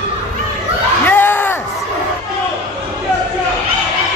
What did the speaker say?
Yes!